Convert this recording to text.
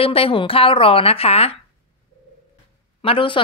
ลืมไปหุงข้าวรอนะคะ มาดูส่วน